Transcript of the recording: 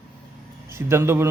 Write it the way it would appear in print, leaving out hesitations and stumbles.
সিদ্ধান্ত।